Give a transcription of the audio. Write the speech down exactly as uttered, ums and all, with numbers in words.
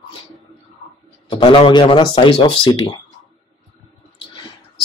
तो पहला हो गया हमारा size of city.